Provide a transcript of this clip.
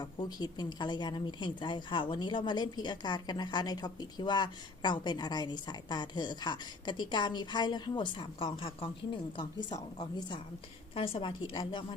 คู่คิดเป็นกัลยาณมิตรแห่งใจค่ะ วันนี้เรามาเล่น Pick a Card กันนะคะ ใน topic ที่ว่าเราเป็นอะไรในสายตาเธอค่ะ กติกามีไพ่เลือกทั้งหมด 3 กองค่ะ กองที่ 1 กองที่ 2 กองที่ 3 ตั้งสมาธิและเลือกมา